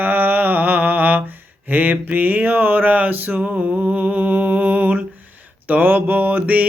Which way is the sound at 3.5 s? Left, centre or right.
Right.